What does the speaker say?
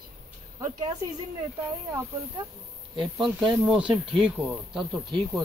और क्या सीजन रहता है एप्पल का? एप्पल का मौसम ठीक हो तब तो ठीक हो।